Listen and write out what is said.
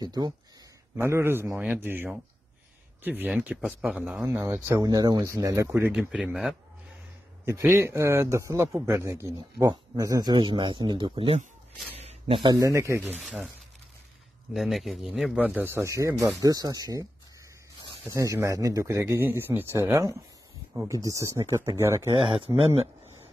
Et tout. Malheureusement, il y a des gens qui viennent, qui passent par là, neɣ ttawin arraw-nsen ar lakul-agi n primaire. Et puis d-afen la poubelle dagini. Bon, mazal tura jemɛeɣ-ten-id ukelli. Niqal llan akkagini, ha. Llan akkagini, wwiɣ-d sachet, wwiɣ deux sachets. Atan jemɛeɣ-ten-id akk dagi i ten-ittarra. Wagi d-ittasen akka ṭṭeggar akka, ahat même.